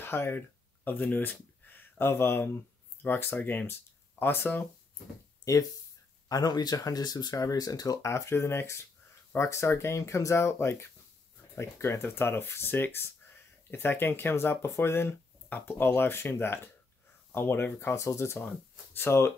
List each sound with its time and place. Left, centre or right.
0.0 s speech: left
5.4 s speech: left
6.2 s speech: left
17.7 s speech: left